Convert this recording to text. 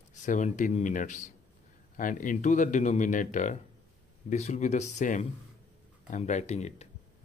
17 minutes, and into the denominator this will be the same, I am writing it.